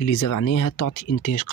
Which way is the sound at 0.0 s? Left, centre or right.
Left.